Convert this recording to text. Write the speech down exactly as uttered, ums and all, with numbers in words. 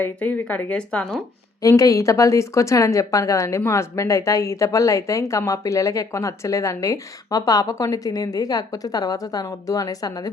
అయితే ఇవి కడిగేస్తాను. ఇంకా ఈతపళ్ళు తీసుకొచ్చాడని చెప్పాను కదండి మా హస్బెండ్ అయితే. ఆ ఈతపళ్ళు అయితే ఇంకా మా పిల్లలకి ఎక్కువ నచ్చలేదండి. మా పాప కొన్ని తినింది, కాకపోతే తర్వాత తను వద్దు అనేసి అన్నది.